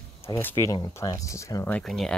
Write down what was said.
I guess feeding the plants is kind of like when you